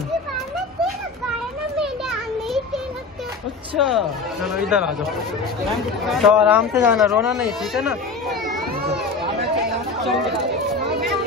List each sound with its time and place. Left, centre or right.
1.8 s a sound: centre
3.7 s speech: centre
6.0 s speech: centre
10.8 s chatter: right